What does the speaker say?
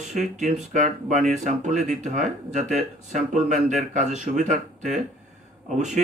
অবশ্যই teams card বানিয়ে স্যাম্পলে দিতে হয়, যাতে স্যাম্পল ম্যানদের কাজের সুবিধার্থে অবশ্যই।